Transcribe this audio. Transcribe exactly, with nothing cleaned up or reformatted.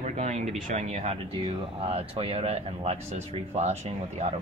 We're going to be showing you how to do uh, Toyota and Lexus reflashing with the auto.